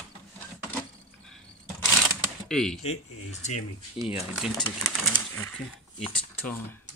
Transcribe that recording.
Hey. Hey, it's jamming. Yeah, I didn't take it out. Okay, it tore.